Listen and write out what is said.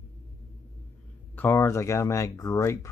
Cards, I got them at a great